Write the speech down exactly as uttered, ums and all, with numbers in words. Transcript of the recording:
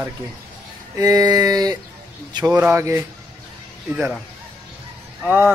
के ए छोर आ गए इधर आ। आ।